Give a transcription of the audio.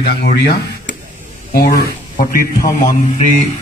ডাঙৰীয়া, মোৰ সতীৰ্থ মন্ত্ৰী।